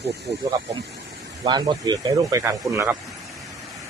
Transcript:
พูดอยู่ครับผม หวานบ่ถือไปลงไปข้างคุณนะครับ